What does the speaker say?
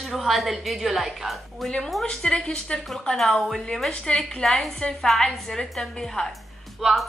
هذا الفيديو لايكات، واللي مو مشترك يشترك بالقناة، واللي مشترك لا ينسى يفعل زر التنبيهات.